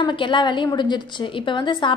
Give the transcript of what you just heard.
நமக்கு எல்லா வேலையும் முடிஞ்சிருச்சு. இப்போ வந்து.